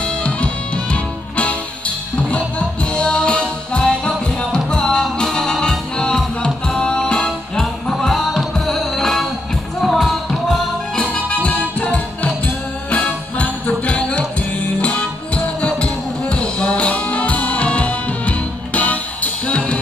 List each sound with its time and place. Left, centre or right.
0.0 s music: centre
7.2 s music: centre
11.0 s music: left